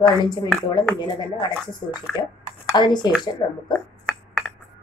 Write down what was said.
15 മിനിറ്റോളം ഇങ്ങനെ തന്നെ അടച്ച് സൂക്ഷിക്കാം. അതിനുശേഷം നമുക്ക്